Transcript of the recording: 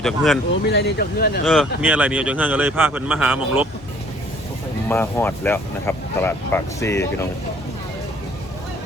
จากเฮือน โอ้มีอะไรนี่จากเพื่อนอ่ะ เออมีอะไรเนี่ยจากเฮือนก็เลยพาเพิ่นมาหาหมองลบ มาฮอดแล้วนะครับ ตลาดปากเซพี่น้อง